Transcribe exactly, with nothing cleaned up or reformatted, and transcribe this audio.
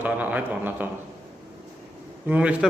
Otağına aid vanna otağı. Ümumilikdə.